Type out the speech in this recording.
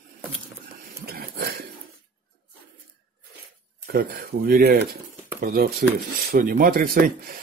Так. Как уверяют продавцы с Sony матрицей,